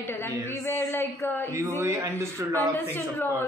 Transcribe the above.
And we were like we understood a lot of things, of course.